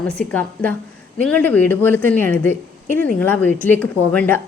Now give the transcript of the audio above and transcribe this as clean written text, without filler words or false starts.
താമസിക്കാം. ദാ നിങ്ങളുടെ വീട് പോലെ തന്നെയാണിത്. ഇനി നിങ്ങൾ ആ വീട്ടിലേക്ക് പോവണ്ട.